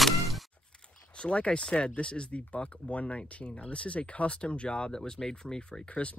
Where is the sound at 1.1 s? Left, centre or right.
Left.